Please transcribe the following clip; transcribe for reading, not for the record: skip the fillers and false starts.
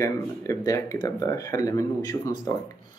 إبداع الكتاب ده، حل منه وشوف مستواك.